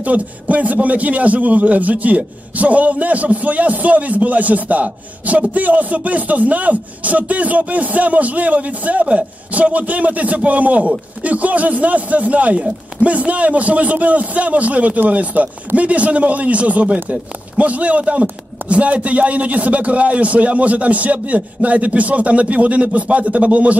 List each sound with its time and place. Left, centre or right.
0.0 s a man's voice: right